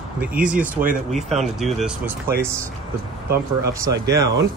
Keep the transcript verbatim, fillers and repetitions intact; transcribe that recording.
The easiest way that we found to do this was place the bumper upside down.